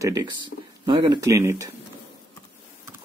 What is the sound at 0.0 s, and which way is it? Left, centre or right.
Speech, centre.